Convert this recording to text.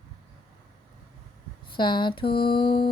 สาธุ